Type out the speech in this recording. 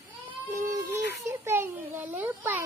English പേരുകൾ.